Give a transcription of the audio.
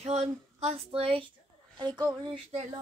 Schon, hast recht. Eine komische Stellung.